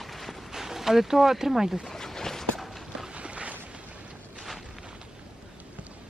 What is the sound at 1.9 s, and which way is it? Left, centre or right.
Boat, centre.